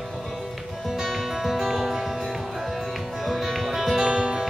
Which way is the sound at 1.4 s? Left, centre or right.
Centre.